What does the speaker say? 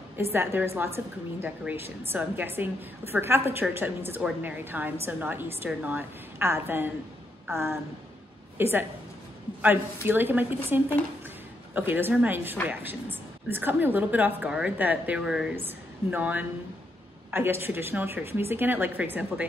is that there is lots of green decorations. So I'm guessing for Catholic Church, that means it's ordinary time. So not Easter, not Advent. I feel like it might be the same thing. Okay, those are my initial reactions. This caught me a little bit off guard that there was I guess, traditional church music in it. Like, for example, they